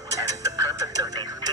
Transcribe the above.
And the purpose of these